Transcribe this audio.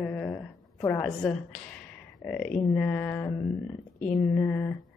for us in.